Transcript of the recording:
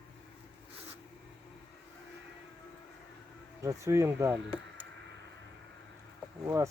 Працюємо далі. У вас.